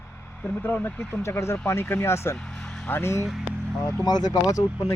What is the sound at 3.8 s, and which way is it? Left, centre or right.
Speech, left.